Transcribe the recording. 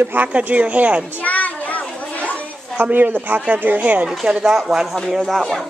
The pack under your hand. Yeah, what is it? How many are in the pack under your hand? You counted that one. How many are in that one?